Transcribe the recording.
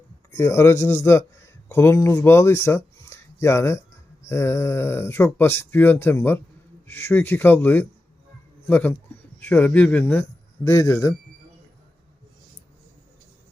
Aracınızda kolonunuz bağlıysa yani çok basit bir yöntem var. Şu iki kabloyu bakın şöyle birbirine değdirdim.